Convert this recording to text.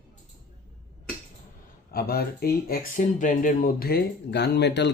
আবার এই অ্যাকসেন্ট ব্র্যান্ডের মধ্যে গান মেটাল।